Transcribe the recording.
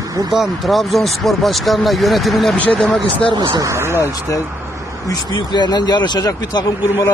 Buradan Trabzonspor Başkanı'na, yönetimine bir şey demek ister misin? Vallahi işte üç büyüklerle yarışacak bir takım kurmaları.